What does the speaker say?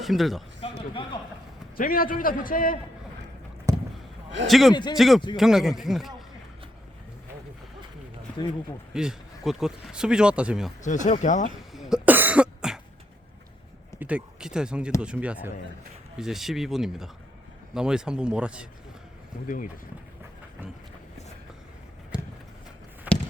힘들다. 재민아 좀 이따 교체해. 지금 경락 경락. 재민 go go. 이제 good good 수비 좋았다 재민아. 쟤 체력 개하나? 이때 기타의 성진도 준비하세요. 네. 이제 12분입니다. 나머지 3분 몰아치. 5대 0이죠.